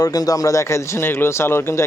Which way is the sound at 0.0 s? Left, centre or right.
Left.